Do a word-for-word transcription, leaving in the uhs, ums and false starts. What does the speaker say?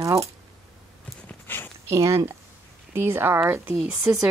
Out. And these are the scissors.